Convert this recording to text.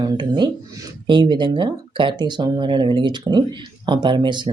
ఉంటుంది. ఈ విధంగా కార్తీక సోమవారాలు వెలిగించుకుని ఆ పరమేశ్వరుడు.